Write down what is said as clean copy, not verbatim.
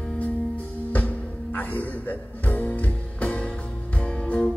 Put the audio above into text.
I hear that tick.